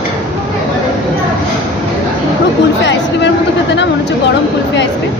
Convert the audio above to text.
পুরো কুলফি আইসক্রিমের মতো খেতে না, মনে হচ্ছে গরম কুলফি আইসক্রিম।